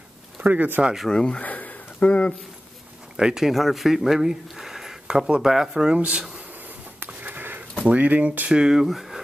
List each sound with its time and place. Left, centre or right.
0.4 s speech: right
1.0 s speech: centre
1.4 s a sound: left
3.2 s speech: centre
5.9 s speech: right
7.2 s sniff: right
7.9 s speech: right
8.5 s speech: centre
8.8 s speech: centre